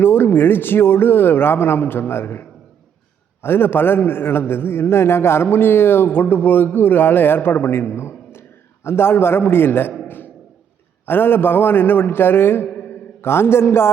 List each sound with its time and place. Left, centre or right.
0.0 s a man's voice: left
11.0 s a man's voice: left